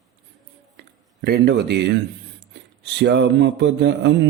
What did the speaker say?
రెండవది శ్యామపద.